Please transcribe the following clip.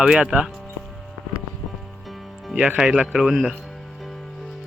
खाऊया आता. या खायला करवंद.